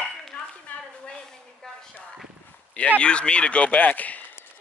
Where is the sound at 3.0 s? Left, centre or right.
Left.